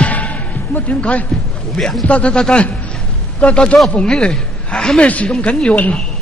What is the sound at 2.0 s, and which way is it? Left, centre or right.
A man's voice, centre.